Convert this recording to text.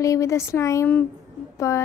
Play with the slime, but.